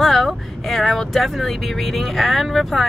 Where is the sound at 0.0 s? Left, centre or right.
Centre.